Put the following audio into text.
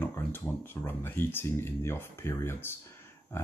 Not going to want to run the heating in the off periods.